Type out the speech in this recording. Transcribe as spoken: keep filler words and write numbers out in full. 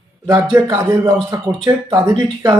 রাজ্যে কাজের ব্যবস্থা করছে, তাদেরই ঠিকাদার।